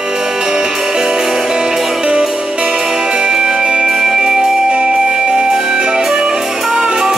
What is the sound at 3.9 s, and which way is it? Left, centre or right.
Music, centre.